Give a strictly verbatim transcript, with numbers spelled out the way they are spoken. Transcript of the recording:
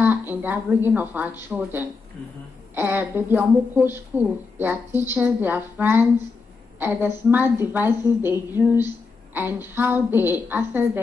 In the upbringing of our children. Mm-hmm. Uh, baabi a wɔkɔ school, their teachers, their friends, uh, the smart devices they use, and how they access the.